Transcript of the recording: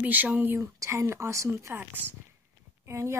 Be showing you 10 awesome facts. And yeah.